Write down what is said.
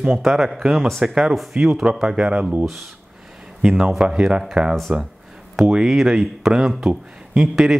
Desmontar a cama, secar o filtro, apagar a luz. E não varrer a casa. Poeira e pranto.